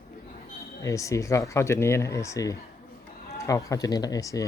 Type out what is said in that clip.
AC ก็เข้าจุดนี้นะ AC เข้าจุดนี้แล้ว AC.